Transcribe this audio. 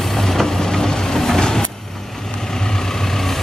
(no speech)